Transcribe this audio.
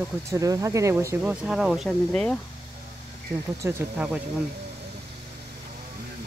고추를 확인해 보시고 사러 오셨는데요. 지금 고추 좋다고 지금.